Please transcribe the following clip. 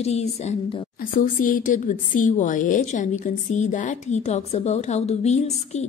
And associated with sea voyage, and we can see that he talks about how the wheels